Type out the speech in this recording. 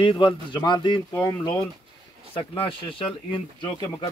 वल्द जमालदीन कौम लोन सकना शशल इन जो के।